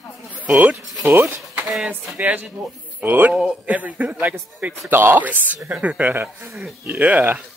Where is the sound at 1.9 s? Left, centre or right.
Right.